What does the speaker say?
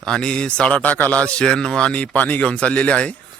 आणि सडा टाकायला शेण आणि पाणी घेऊन चाललेले आहे.